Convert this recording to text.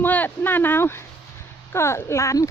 เมื่อหน้าหนาว ก็หลาน